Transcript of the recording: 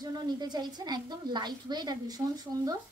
জন্য নিতে চাইছেন, একদম লাইট ওয়েট আর ভীষণ সুন্দর।